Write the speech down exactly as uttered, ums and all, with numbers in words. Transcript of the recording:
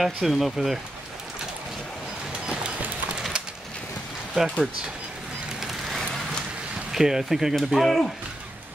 Accident over there. Backwards. Okay, I think I'm gonna be out.